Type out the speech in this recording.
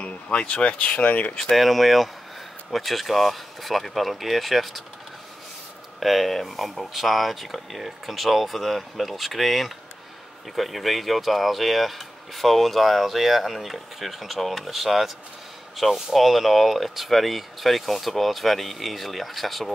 Light switch, and then you've got your steering wheel, which has got the flappy pedal gear shift on both sides. You've got your control for the middle screen, you've got your radio dials here, your phone dials here, and then you've got your cruise control on this side. So all in all, it's very comfortable, it's very easily accessible.